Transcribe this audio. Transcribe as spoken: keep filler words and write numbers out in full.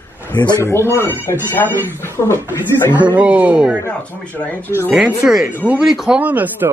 Answer it. Wait, hold on. I just happened. I just Bro. Right now. Tell me, should I answer it? Answer it. Who would be calling us though?